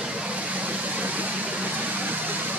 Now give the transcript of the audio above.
(no speech)